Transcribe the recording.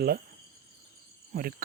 ഒരു.